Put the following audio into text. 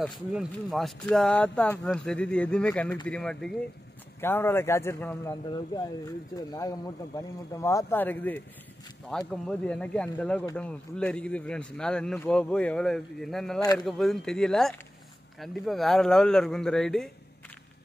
Full and full மாஸ்டராக தான் friends தெரியுது. எதுவுமே கண்ணுக்கு தெரிய மாட்டேங்குது. கேமராவில் கேப்சர் பண்ண முடியல அந்த அளவுக்கு. அது மேகமூட்டம் பனிமூட்டமாக தான் இருக்குது. பார்க்கும்போது எனக்கே அந்த அளவுக்கு உடம்பு புல் அரிக்குது ஃப்ரெண்ட்ஸ். மேலே இன்னும் போக போக எவ்வளோ என்னென்னலாம் இருக்க போகுதுன்னு தெரியல. கண்டிப்பாக வேறு லெவலில் இருக்கும் இந்த ரைடு.